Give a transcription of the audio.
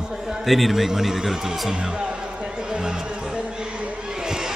They need to make money, they got to do it somehow. Why not? But.